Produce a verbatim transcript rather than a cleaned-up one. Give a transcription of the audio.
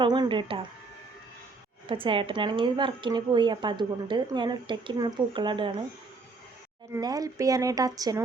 കുറവുണ്ട് കേട്ടോ. അപ്പോൾ ചേട്ടനാണെങ്കിൽ വർക്കിന് പോയി. അപ്പം അതുകൊണ്ട് ഞാൻ ഒറ്റയ്ക്കിരുന്ന് പൂക്കളിടുകയാണ്. എന്നെ ഹെൽപ്പ് ചെയ്യാനായിട്ട് അച്ഛനും.